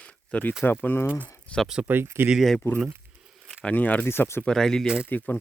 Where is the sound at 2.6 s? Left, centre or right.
Left.